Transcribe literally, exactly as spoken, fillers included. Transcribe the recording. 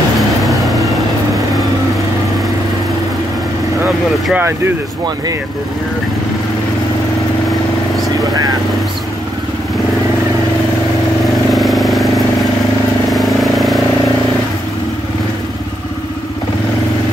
I'm gonna try and do this one-handed here. See what happens.